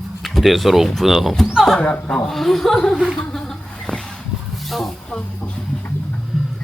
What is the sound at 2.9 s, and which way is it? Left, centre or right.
Speech, centre.